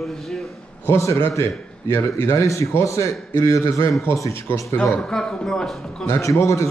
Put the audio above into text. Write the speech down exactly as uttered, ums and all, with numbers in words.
Jose, brate, jer i dalje si Jose ili da te zovem Hosić, ko što te zovem? Kako, kako me hoćeš? Znači, mogu te